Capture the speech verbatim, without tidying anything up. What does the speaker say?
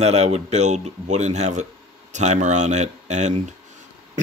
That I would build wouldn't have a timer on it, and